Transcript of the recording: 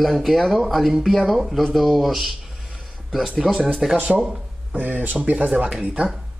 Blanqueado, ha limpiado los dos plásticos, en este caso son piezas de baquelita.